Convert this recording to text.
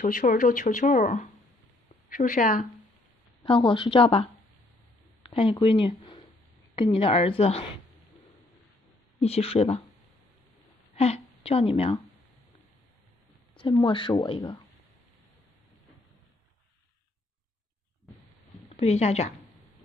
球球肉球球，是不是啊？胖虎睡觉吧，看你闺女跟你的儿子一起睡吧。哎，叫你名，再漠视我一个，不许下去。